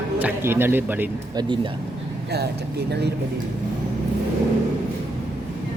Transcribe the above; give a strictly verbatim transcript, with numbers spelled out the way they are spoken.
จักรีนฤบดินทร์บดินทร์เหรอ เออจักรีนฤบดินทร์